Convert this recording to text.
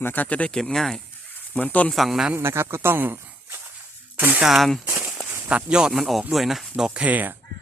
นะครับ จะได้เก็บง่าย เหมือนต้นฝั่งนั้นนะครับ ก็ต้อง ทำการ ตัดยอดมันออกด้วยนะ ดอกแค